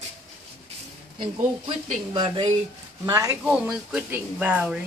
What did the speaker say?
Nhưng cô quyết định vào đây, mãi cô mới quyết định vào đấy.